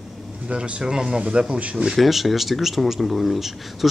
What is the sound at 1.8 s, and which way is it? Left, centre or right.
Speech, centre.